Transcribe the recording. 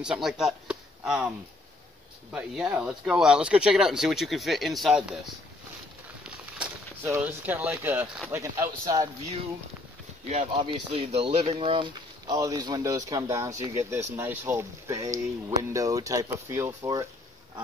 Something like that. But yeah, let's go check it out and see what you can fit inside this. So this is kind of like an outside view. You have obviously the living room. All of these windows come down, so you get this nice whole bay window type of feel for it.